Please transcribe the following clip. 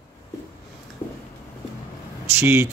Ci.